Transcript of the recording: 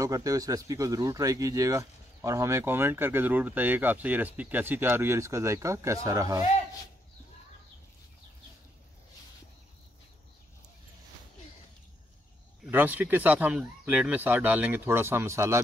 करते हुए इस रेसिपी को ज़रूर ट्राई कीजिएगा और हमें कमेंट करके ज़रूर बताइएगा आपसे ये रेसिपी कैसी तैयार हुई और इसका जायका कैसा रहा। ड्रमस्टिक के साथ हम प्लेट में साथ डाल लेंगे थोड़ा सा मसाला।